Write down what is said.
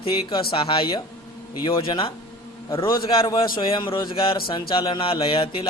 आर्थिक सहाय्य योजना, रोजगार व स्वयंरोजगार संचालनालयातील.